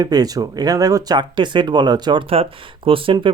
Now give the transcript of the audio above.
পেয়েছো। এখানে দেখো চারটে সেট বলা হচ্ছে, অর্থাৎ কোশ্চেন।